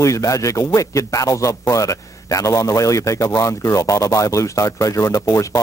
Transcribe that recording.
Magic, wicked battles up front. Down along the rail, you pick up Ron's Girl, followed by Blue Star Treasure in the four spot.